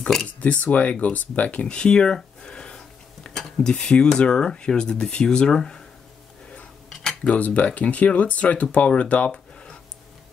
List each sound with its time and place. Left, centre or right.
0.4 s speech: left
2.4 s a sound: centre
3.3 s speech: centre
6.9 s cutlery: centre
7.2 s speech: left